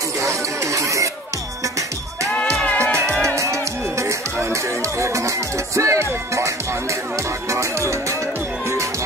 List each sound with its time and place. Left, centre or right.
0.2 s a sound: right
2.6 s music: left
3.3 s music: right